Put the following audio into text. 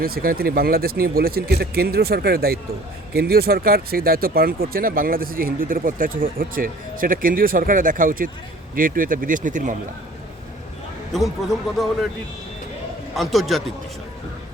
সেখানে তিনি বাংলাদেশ নিয়ে বলেছেন কি এটা কেন্দ্রীয় সরকারের দায়িত্ব, কেন্দ্রীয় সরকার সেই দায়িত্ব পালন করছে না। বাংলাদেশে যে হিন্দুদের উপর অত্যাচার হচ্ছে সেটা কেন্দ্রীয় সরকারের দেখা উচিত, যেহেতু এটা বিদেশ নীতির মামলা। দেখুন, প্রথম কথা হলো এটি আন্তর্জাতিক বিষয়।